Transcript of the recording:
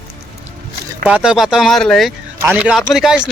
पातळ पातळ मारलंय आणि इकडे आतमध्ये काहीच.